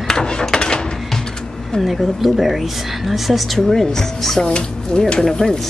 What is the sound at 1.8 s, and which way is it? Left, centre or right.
A woman's voice, centre.